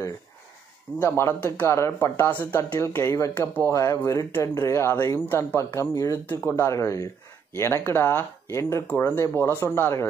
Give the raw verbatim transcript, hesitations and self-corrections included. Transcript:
இந்த மடத்துக்காரர் பட்டாசு தட்டில் கை வைக்கப் போக விருட்டென்று அதையும் தன் பக்கம் இழுத்து கொண்டார்கள். எனக்குடா என்று குழந்தை போல சொன்னார்கள்.